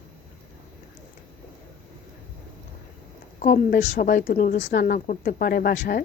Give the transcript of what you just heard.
কম বেশ সবাই তো নুডলস রান্না করতে পারে বাসায়।